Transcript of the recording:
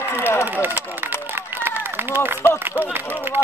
No co to kurwa?